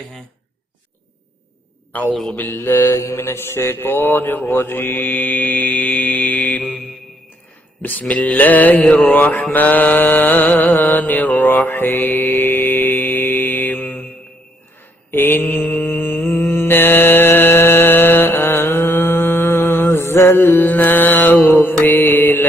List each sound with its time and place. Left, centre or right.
2.3 s speech: left
3.3 s speech: left
4.6 s mantra: left
7.8 s speech: left
9.1 s mantra: left
15.0 s mantra: left